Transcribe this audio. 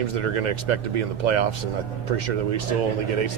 That are going to expect to be in the playoffs, and I'm pretty sure that we still only get 8.